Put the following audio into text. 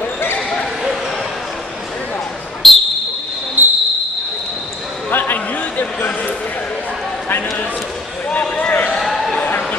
But I knew they were going to do it. I noticed when they were training, they were going.